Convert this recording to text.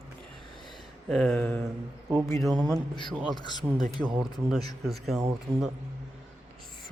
Bu bidonumun şu alt kısmındaki hortumda, şu gözüken hortumda.